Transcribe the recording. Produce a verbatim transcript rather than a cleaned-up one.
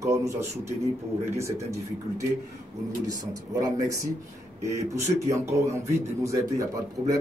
Nous a soutenus pour régler certaines difficultés au niveau du centre. Voilà, merci. Et pour ceux qui ont encore envie de nous aider, il n'y a pas de problème.